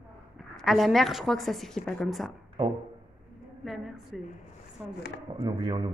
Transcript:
À la mer, je crois que ça s'écrit pas comme ça. Oh. La mer, c'est sans E. On oublie, on oublie.